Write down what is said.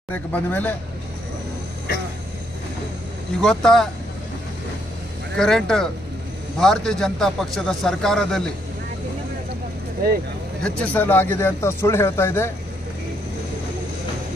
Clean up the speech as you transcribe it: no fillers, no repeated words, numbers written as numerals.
ಬಂದ ಮೇಲೆ ಇವತ್ತ ಕರೆಂಟ್ ಭಾರತೀಯ ಜನತಾ ಪಕ್ಷದ ಸರ್ಕಾರದಲ್ಲಿ ಹೆಚ್ಚಿಸಲಾಗಿದೆ ಅಂತ ಸುಳ್ಳು ಹೇಳ್ತಾ ಇದೆ.